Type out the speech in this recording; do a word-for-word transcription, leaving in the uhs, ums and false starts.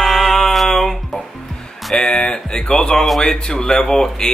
And it goes all the way to level eight.